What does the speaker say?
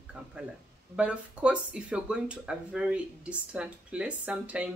Kampala. But of course, if you're going to a very distant place, sometimes